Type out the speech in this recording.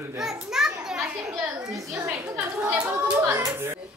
But not there.